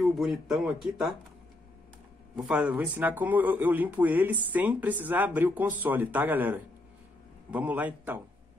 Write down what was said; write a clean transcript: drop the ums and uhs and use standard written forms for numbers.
Bonitão aqui, tá? Vou ensinar como eu limpo ele sem precisar abrir o console, tá, galera? Vamos lá, então.